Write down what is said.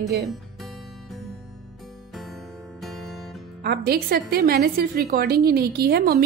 आप देख सकते हैं मैंने सिर्फ रिकॉर्डिंग ही नहीं की है, मम्मी।